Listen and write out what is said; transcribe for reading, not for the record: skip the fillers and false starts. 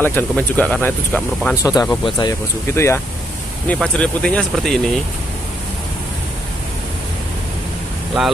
Like dan komen juga karena itu juga merupakan sodako buat saya bosku gitu ya. Ini Pajero putihnya seperti ini. Lalu